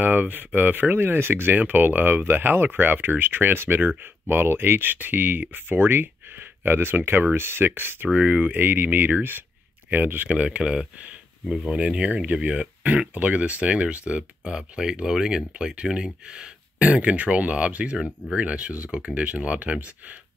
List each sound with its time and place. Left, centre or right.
0.0 s speech: right
8.1 s speech: right
10.3 s speech: centre